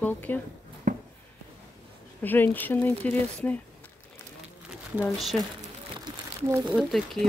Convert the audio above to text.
Куколки. Женщины интересные. Дальше. Вот такие.